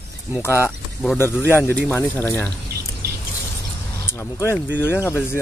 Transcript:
Muka broder durian jadi manis katanya. Nah, mungkin videonya sampai di sini.